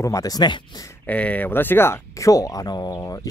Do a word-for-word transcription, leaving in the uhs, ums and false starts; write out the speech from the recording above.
車ですね。えー、私が今日、あのー、